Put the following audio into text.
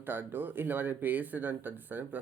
ಇಲ್ಲವಾದರೆ ಬೇಯಿಸಿದಂಥದ್ದು ಸಹ.